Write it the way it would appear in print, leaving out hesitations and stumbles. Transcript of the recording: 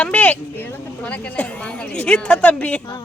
தம்பி, கீதா தம்பி.